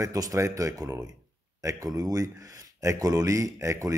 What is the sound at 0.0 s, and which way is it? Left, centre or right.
Speech, right.